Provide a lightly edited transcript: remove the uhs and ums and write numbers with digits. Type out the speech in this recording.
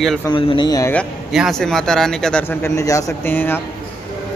समझ में नहीं आएगा। यहाँ से माता रानी का दर्शन करने जा सकते हैं आप।